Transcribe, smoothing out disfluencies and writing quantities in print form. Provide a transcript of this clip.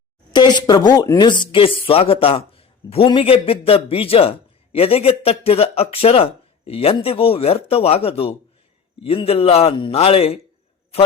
ತೇಜ್ ಪ್ರಭು ನ್ಯೂಸ್ಗೆ ಸ್ವಾಗತ. ಭೂಮಿಗೆ ಬಿದ್ದ ಬೀಜ, ಎದೆಗೆ ತಟ್ಟಿದ ಅಕ್ಷರ ಎಂದಿಗೂ ವ್ಯರ್ಥವಾಗದು. ಇಂದಿಲ್ಲ ನಾಳೆ.